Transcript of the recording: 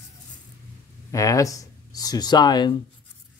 Es zu sein.